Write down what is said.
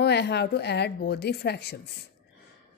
Now I have to add both the fractions.